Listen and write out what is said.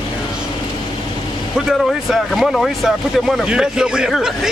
Put that on his side, come on his side. Put that money back up with your ear.